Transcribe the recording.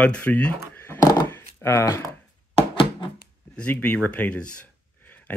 Trådfri Zigbee repeaters. And